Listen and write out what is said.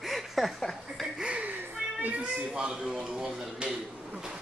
You see if I'd have been one of the ones that have made it.